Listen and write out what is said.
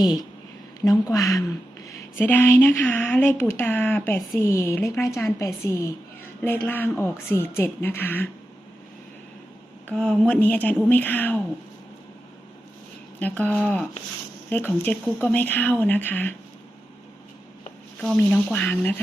น้องกวาง เสียดายนะคะ เลขปู่ตา 84 เลขพระอาจารย์ 84 เลขล่างออก 47 นะคะ ก็งวดนี้อาจารย์อู้ไม่เข้า แล้วก็เลขของเจ๊กุ๊กก็ไม่เข้านะคะ ก็มีน้องกวางนะคะ